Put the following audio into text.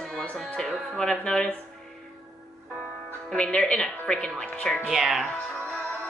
Symbolism too, from what I've noticed. I mean, they're in a freaking like church. Yeah.